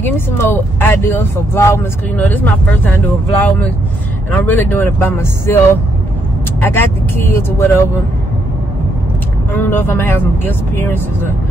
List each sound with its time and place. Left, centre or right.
0.0 s speech: centre
6.6 s speech: centre
9.5 s speech: centre